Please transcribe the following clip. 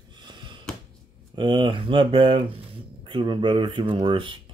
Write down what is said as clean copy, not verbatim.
Not bad. Could have been better, could have been worse.